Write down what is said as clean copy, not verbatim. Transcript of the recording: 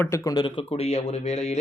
கொண்டிருக்கக்கூடிய ஒரு வேளையிலே.